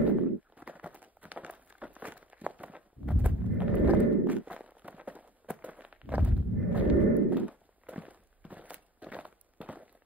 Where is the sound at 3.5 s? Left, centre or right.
Right.